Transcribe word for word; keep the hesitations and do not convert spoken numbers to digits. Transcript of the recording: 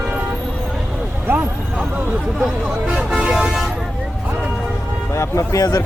ভাই, আপনার পেঁয়াজের।